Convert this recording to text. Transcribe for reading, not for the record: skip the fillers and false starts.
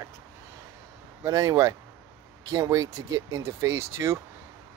But anyway, can't wait to get into phase 2.